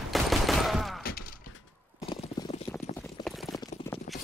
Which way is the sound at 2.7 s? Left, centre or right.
Left.